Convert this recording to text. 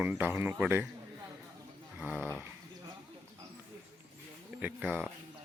डहाणूकडे एका.